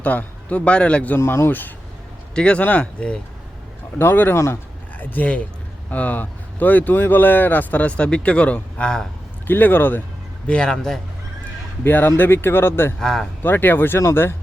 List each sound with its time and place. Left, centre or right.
0.0 s speech: left
1.2 s speech: left
1.5 s speech: left
2.3 s speech: centre
3.9 s speech: left
9.5 s speech: left
10.4 s speech: centre
11.8 s speech: left
13.0 s speech: centre
13.4 s speech: left